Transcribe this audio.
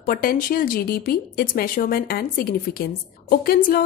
Potential GDP, its measurement and significance. Okun's law.